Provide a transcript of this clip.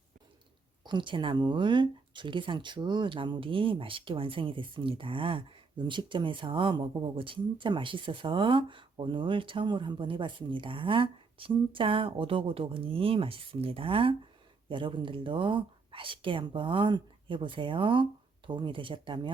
궁채나물, 줄기상추 나물이 맛있게 완성이 됐습니다. 음식점에서 먹어보고 진짜 맛있어서 오늘 처음으로 한번 해봤습니다. 진짜 오독오독하니 맛있습니다. 여러분들도 맛있게 한번 해보세요. 도움이 되셨다면.